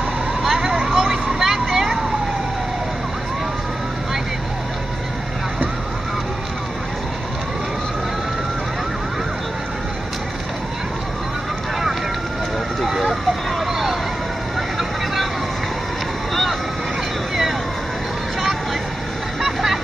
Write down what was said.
I heard, oh, he's back there? I didn't even notice it. Pretty good. Chocolate.